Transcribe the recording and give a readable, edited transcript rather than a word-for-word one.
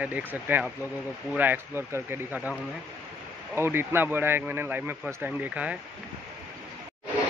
देख सकते हैं आप लोगों को पूरा एक्सप्लोर करके दिखाता हूँ मैं। और इतना बड़ा है, मैंने लाइफ में फर्स्ट टाइम देखा है।